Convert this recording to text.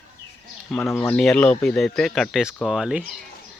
మనం 1 ఇయర్ లోపు ఇదైతే కట్టేసుకోవాలి.